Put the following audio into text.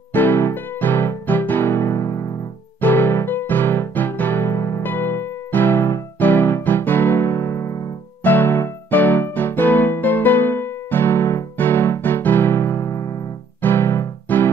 (no speech)